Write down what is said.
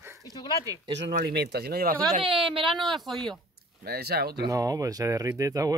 Y chocolate. Eso no alimenta, si no lleva azúcar. Chocolate en verano es jodido. Esa es otra. No, pues se derrite, está bueno.